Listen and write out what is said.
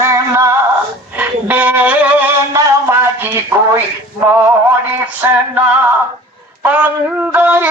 না, দে না মাঝি কই মরিস না। অন্দরে।